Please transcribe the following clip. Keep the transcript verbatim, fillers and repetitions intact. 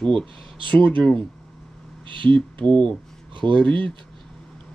Вот. Sodium hypochlorite.